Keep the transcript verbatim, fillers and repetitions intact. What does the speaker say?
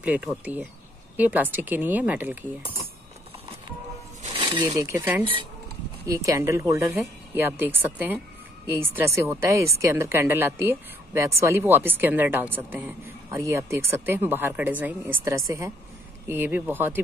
Plate होती है। ये प्लास्टिक की नहीं है, मेटल की है। ये देखिए फ्रेंड्स, ये कैंडल होल्डर है, ये आप देख सकते हैं। ये इस तरह से होता है, इसके अंदर कैंडल आती है वैक्स वाली, वो आप इसके अंदर डाल सकते हैं। और ये आप देख सकते हैं बाहर का डिजाइन इस तरह से है। ये भी बहुत ही।